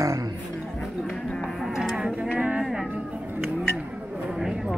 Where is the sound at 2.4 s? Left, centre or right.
Right.